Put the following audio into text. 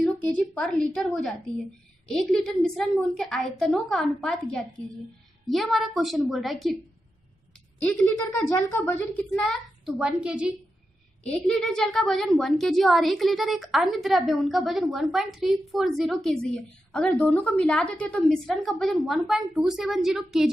kg पर litre हो जाती है। 1 लीटर मिश्रण में उनके आयतनों का अनुपात ज्ञात कीजिए। ये हमारा क्वेश्चन बोल रहा है कि 1 लीटर का जल का वजन कितना है, तो 1 kg। 1 litre जल का वजन 1 kg और 1 लीटर एक अन्य द्रव्य उनका वजन 1.340 kg है। अगर दोनों को मिला देते हैं तो मिश्रण का वजन 1.270 kg।